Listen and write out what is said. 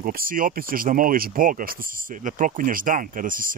Psi, opet ćeš da moliš Boga što si se, da proklinješ dan kada si se.